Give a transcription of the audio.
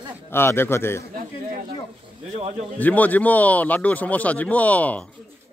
हाँ, देखो थे। जीमो, जीमो, लाडू समोसा जीमो।